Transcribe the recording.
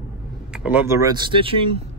I love the red stitching.